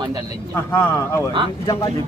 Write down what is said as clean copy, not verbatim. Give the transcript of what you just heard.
Mandalla ɲa. Aha, awa, i janga je.